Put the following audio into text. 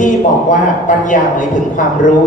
ที่บอกว่าปัญญาหมายถึงความรู้